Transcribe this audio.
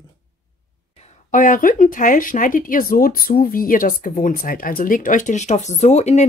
Euer Rückenteil schneidet ihr so zu, wie ihr das gewohnt seid. Also legt euch den Stoff so in den